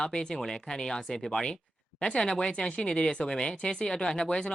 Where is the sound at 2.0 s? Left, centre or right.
Left.